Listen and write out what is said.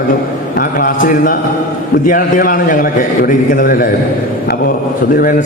ആ ക്ലാസ്സിലിരുന്ന വിദ്യാർത്ഥികളാണ് ഞങ്ങളൊക്കെ ഇവിടെ ഇരിക്കുന്നവരെല്ലാവരും. അപ്പോൾ സുധീർ മേനോൻ.